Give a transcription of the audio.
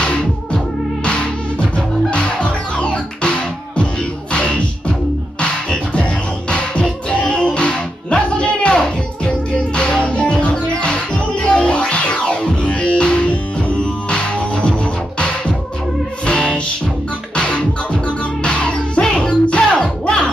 ラスト10秒。3、2、1。